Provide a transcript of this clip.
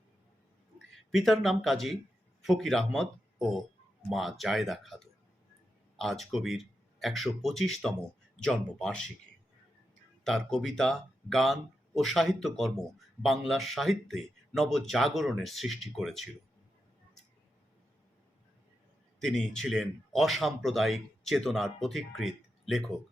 পিতার নাম কাজী ফকির আহমদ ও মা জায়েদা খাতুন। আজ কবির 125তম জন্মবার্ষিকী। তার কবিতা, গান ও সাহিত্যকর্ম বাংলা সাহিত্যে নবজাগরণের সৃষ্টি করেছিল। তিনি ছিলেন অসাম্প্রদায়িক চেতনার পথিকৃৎ লেখক।